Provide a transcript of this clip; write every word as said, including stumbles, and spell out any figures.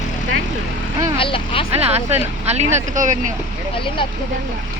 ಹಾಂ. ಅಲ್ಲ. ಅಲ್ಲ, ಹಾಸನ. ಅಲ್ಲಿಂದ ಹತ್ಕೋಬೇಕು ನೀವು. ಅಲ್ಲಿಂದ ಹತ್ಕೋಬೇಕು.